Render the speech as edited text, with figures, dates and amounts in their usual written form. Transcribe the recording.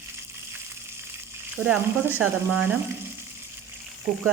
ഒരു 50% കുക്കായി.